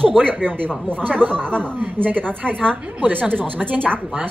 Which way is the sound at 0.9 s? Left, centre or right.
Right.